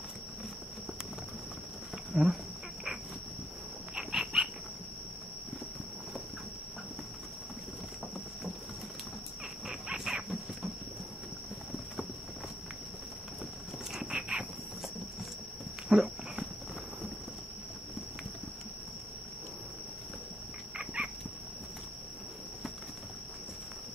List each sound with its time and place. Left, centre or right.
2.1 s speech: centre
3.9 s dog: centre
9.7 s wild animals: centre
13.9 s dog: centre
15.9 s dog: centre
20.7 s a sound: right